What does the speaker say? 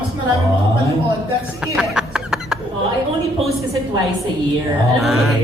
Mas marami makapanood. That's it. Oh, I only post kasi twice a year. Alam mo,